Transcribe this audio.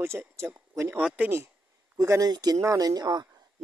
Cha kue ni o te ni. Kui kana ki no ne ni o.